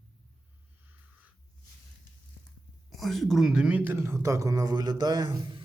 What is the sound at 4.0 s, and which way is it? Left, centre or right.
Speech, right.